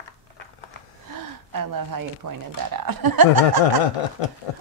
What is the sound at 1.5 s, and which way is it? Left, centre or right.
Speech, right.